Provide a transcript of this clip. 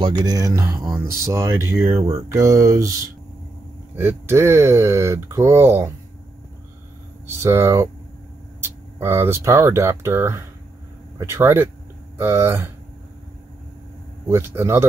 Plug it in on the side here where it goes. It did. Cool. So this Poweradapter, I tried it with another